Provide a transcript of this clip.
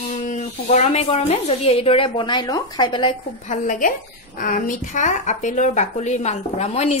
গৰমে গৰমে যদি এইদৰে বনাই লওঁ, খাই পেলাই খুব ভাল লাগে। মিঠা আপেলৰ বাকলিৰ মালপোৰা মই।